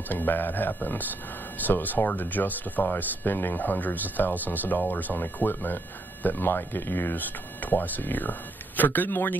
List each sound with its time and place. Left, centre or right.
0.1 s speech: left